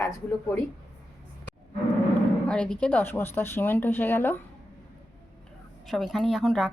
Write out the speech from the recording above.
কাজগুলো করি। আর এদিকে 10 বস্তা সিমেন্ট এসে গেল, সব এখানেই এখন।